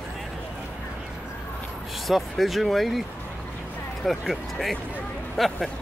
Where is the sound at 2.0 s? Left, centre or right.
Centre.